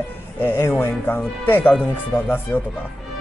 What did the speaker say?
円を円環打ってガルドニクスが出すよとか。